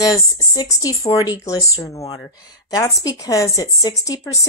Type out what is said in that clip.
Says 60-40 glycerin water. That's because it's 60%